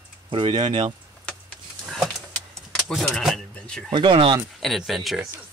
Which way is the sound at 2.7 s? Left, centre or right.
Centre.